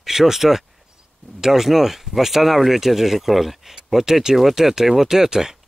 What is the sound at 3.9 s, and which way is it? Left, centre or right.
Speech, centre.